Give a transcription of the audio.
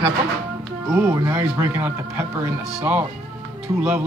Pepper. Ooh, now he's breaking out the pepper and the salt. Two lovely.